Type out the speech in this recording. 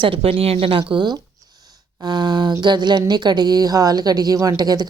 సరిపోయినాయండి నాకు. గదులన్నీ కడిగి, హాల్ కడిగి, వంటగది.